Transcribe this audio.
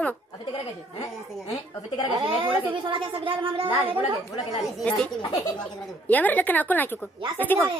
Ofitti garagashi. Ofitti garagashi. Mee fuula kee. Laali fuula kee, fuula kee laali. እስቲ የምር ልክ ነው፣ እኩል ናችሁ እኮ። እስቲ ቁም።